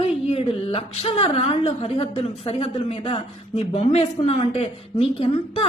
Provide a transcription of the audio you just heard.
7 లక్షల రాళ్ళు సరిహద్దుల మీద నీ బొమ్మ వేసుకున్నావంటే నీకెంత